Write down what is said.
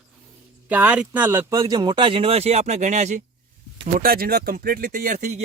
કે આ રીતના લગભગ જે મોટા ઝીંડવા છે એ આપણે ગણ્યા છે. મોટા ઝીંડવા કમ્પ્લીટલી તૈયાર થઈ ગયા.